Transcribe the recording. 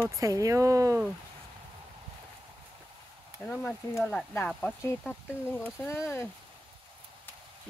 Chảy liu. Nó mà chỉ là đã có chế ta tương có sao.